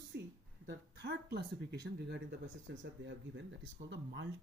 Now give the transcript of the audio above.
See the third classification regarding the passive sensor they have given, that is called the